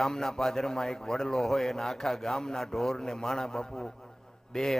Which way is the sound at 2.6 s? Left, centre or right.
Centre.